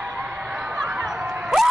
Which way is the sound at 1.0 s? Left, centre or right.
Centre.